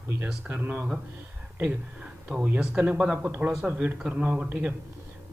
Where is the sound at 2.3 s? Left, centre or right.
Right.